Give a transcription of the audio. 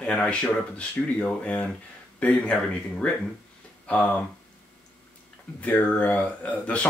And I showed up at the studio, and they didn't have anything written. The